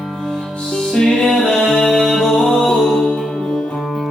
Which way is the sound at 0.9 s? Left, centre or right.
Centre.